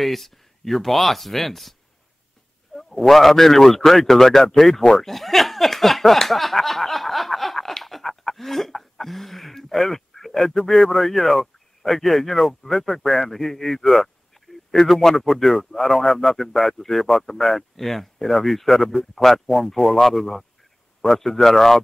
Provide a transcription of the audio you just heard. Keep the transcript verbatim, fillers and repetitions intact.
Face your boss, Vince? Well, I mean, it was great 'cause I got paid for it. and, and to be able to, you know, again, you know, Vince McMahon, he, he's a, he's a wonderful dude. I don't have nothing bad to say about the man. Yeah. You know, he set a big platform for a lot of the wrestlers that are out